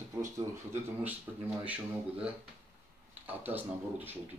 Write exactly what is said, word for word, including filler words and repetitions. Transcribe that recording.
Просто вот эта мышца, поднимающая ногу, да, а таз, наоборот, ушел туда.